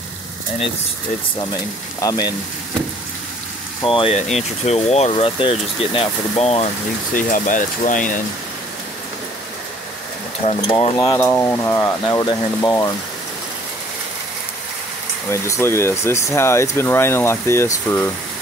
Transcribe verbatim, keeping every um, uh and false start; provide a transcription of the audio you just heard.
And it's, it's, I mean, I'm in probably an inch or two of water right there just getting out for the barn. You can see how bad it's raining. I'm gonna turn the barn light on. All right, now we're down here in the barn. I mean, just look at this. This is how it's been raining like this for